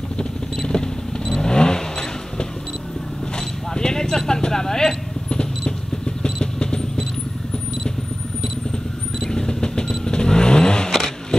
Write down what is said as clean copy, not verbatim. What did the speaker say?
Va bien hecha esta entrada, ¿eh?